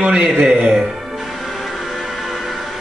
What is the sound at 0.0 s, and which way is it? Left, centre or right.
Speech, right.